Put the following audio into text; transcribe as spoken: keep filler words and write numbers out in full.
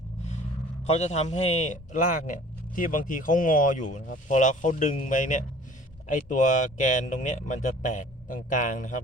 เขาจะทำให้รากเนี่ยที่บางทีเขางออยู่นะครับ พอเราเขาดึงไปเนี่ย ไอตัวแกนตรงเนี้ยมันจะแตกตรงกลางนะครับ